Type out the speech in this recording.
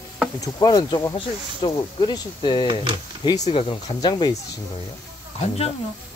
족발은 저거 끓이실 때 예. 베이스가 그럼 간장 베이스신 거예요? 간장이요.